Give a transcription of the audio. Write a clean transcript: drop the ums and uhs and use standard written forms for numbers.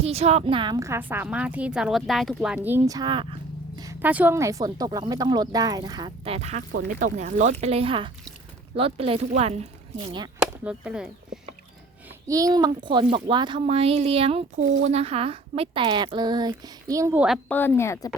ที่ชอบน้ำค่ะ สามารถที่จะรดได้ทุกวันยิ่ง ถ้าช่วงไหนฝนตกเราไม่ต้องรดได้นะคะ แต่ถ้าฝนไม่ตกเนี่ยรดไปเลยค่ะ รดไปเลยทุกวันอย่างเงี้ยรดไปเลย ยิ่งบางคนบอกว่าทำไมเลี้ยงพลูนะคะ ไม่แตกเลย ยิ่งพลูแอปเปิลเนี่ยจะ